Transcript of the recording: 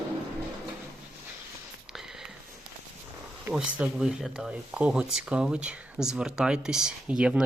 Ось так виглядає. Кого цікавить, звертайтесь, є в